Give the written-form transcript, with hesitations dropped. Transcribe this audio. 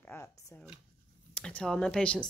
Up. So I tell all my patients.